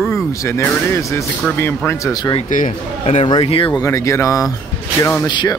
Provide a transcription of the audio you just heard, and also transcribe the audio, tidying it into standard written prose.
Cruise, and there it is. There's the Caribbean Princess right there. And then right here, we're gonna get on the ship.